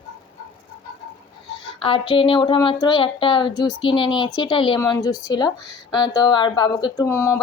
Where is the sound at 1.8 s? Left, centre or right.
Left.